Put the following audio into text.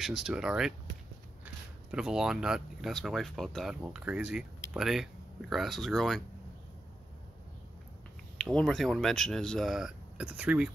To it, all right? Bit of a lawn nut. You can ask my wife about that. I'm a little crazy. But hey, the grass is growing. And one more thing I want to mention is at the 3-week